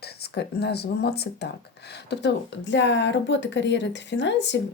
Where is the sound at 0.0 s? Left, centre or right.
Left.